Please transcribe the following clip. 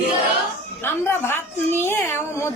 আমরা ভাত নিয়ে।